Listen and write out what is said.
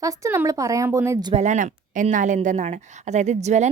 First നമ്മൾ പറയാൻ പോകുന്നത് ജ്വലനം എന്നാൽ എന്തെന്നാണ്. അതായത് ജ്വലനം.